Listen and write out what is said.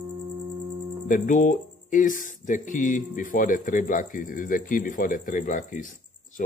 The Do is the key before the three black keys. Is the key before the three black keys. So